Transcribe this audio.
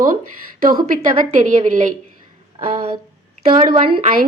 தொகுப்பித்தவர் தெரியவில்லை. Third one.